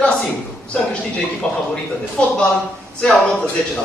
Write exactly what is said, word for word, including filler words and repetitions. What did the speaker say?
Era simplu, să-mi câștige echipa favorită de fotbal, să iau o notă zece la